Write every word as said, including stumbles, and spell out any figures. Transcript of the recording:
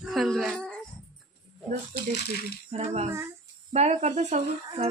खोल रहा है। दोस्तों देख लीजिए मेरा बाबू। बाय बाय कर दो सब।